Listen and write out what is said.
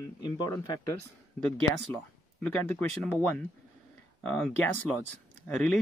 Important factors, the gas law. Look at the question number 1. Gas laws.